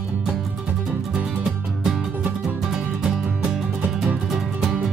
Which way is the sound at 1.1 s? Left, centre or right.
Centre.